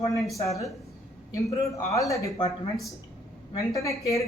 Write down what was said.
Sir improved all the departments. వెంటనే care.